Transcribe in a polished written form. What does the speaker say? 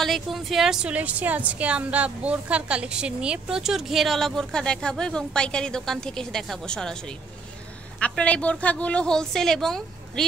আলাইকুম ভিউয়ার্স, চলে এসেছি আজকে আমরা বোরখার কালেকশন নিয়ে। প্রচুর ঘেরওয়ালা বোরখা দেখাবো এবং পাইকারি দোকান থেকে দেখাবো সরাসরি। আপনারা এই বোরখাগুলো হোলসেল এবং